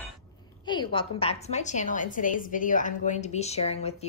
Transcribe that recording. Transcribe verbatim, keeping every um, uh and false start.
Hey, welcome back to my channel. In today's video, I'm going to be sharing with you